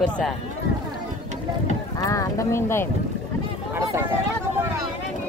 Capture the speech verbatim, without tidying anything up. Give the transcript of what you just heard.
பெருசா? ஆ, அந்த மீன் தான் இது. அடசங்க.